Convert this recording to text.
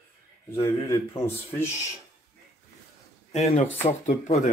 Vous avez vu, les plombs se fichent et ne ressortent pas.